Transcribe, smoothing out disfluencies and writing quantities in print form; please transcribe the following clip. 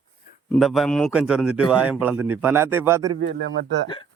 இந்த பையன் மூக்கம் சொரிஞ்சிட்டு வாயம் பழந்து நிற்பான். நேரத்தை பார்த்துருப்பியா இல்லையா? மற்ற.